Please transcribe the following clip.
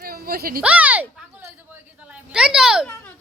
বসে। এই! টেন্ডন।